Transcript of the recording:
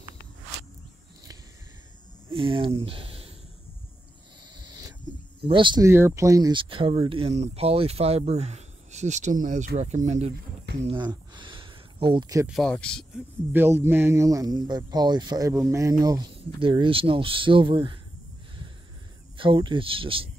And the rest of the airplane is covered in the polyfiber system as recommended in the old Kitfox build manual and by polyfiber manual. There is no silver coat, it's just